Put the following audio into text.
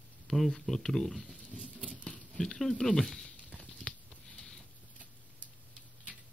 Paw Patrol. Відкривай, пробуй.